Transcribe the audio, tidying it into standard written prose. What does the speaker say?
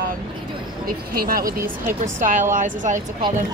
They came out with these hyper stylized, as I like to call them,